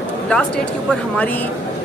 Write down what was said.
Last date के ऊपर हमारी।